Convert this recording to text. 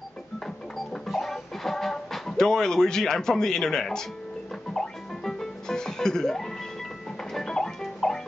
Don't worry, Luigi, I'm from the internet.